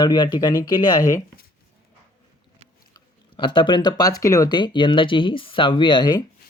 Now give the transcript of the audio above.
या ठिकाणी केले आहे. आतापर्यंत 5 केले होते, यंदाची ही 6वी आहे.